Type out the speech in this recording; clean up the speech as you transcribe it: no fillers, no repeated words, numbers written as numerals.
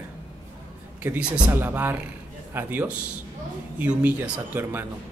Que dices alabar a Dios y humillas a tu hermano.